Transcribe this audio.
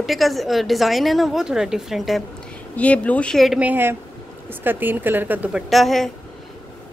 दुपट्टे का डिज़ाइन है ना, वो थोड़ा डिफरेंट है। ये ब्लू शेड में है, इसका 3 कलर का दुपट्टा है।